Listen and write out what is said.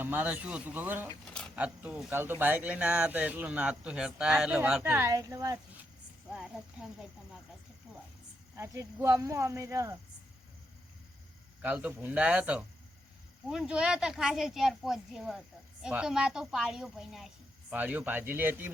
અમારે શું હતું ખબર હે? આજ તો કાલ તો બાઇક લઈને આયા હતા એટલે ને આજ તો હેડતા આયા એટલે વાર થઈ. એટલે વાત. વાર જ થાય ભાઈ, તમારા પાસે કેટલું વાર? આજે ગામમાં અમે રહ. કાલ તો ભૂંડા આયા તો. હું જોયો તો ખાસે ચાર પાંચ જેવો હતો. એક તો માં તો પાળીઓ ભાઈ નાખી. પાળીઓ ભાજેલી હતી.